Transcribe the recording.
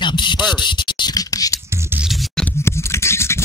Furry.